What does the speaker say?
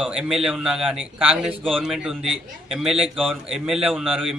MLA ఉన్నా కానీ Congress government ఉంది, ఎమ్మెల్యే ఉన్నారు.